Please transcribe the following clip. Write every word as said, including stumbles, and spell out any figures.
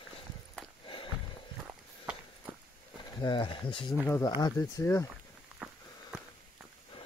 Yeah, this is another adit here.